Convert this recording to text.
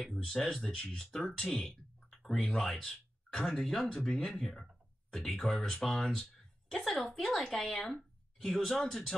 Who says that she's 13. Green writes, "Kinda young to be in here." The decoy responds, Guess I don't feel like I am. He goes on to tell